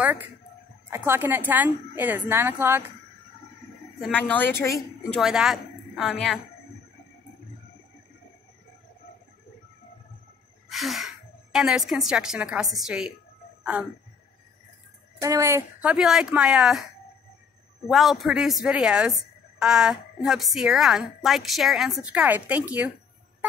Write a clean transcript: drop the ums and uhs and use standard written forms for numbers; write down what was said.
Work. I clock in at 10. It is 9 o'clock. It's a magnolia tree. Enjoy that. Yeah. And there's construction across the street. But anyway, hope you like my well-produced videos. And hope to see you around. Like, share, and subscribe. Thank you.